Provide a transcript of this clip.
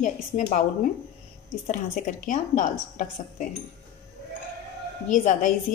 या इसमें बाउल में इस तरह से करके आप डाल रख सकते हैं। ये ज़्यादा इजी।